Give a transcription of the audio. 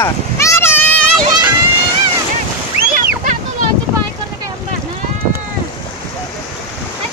Kayak Mbak tuh loh, coba ekornya kayak Mbak. Nah.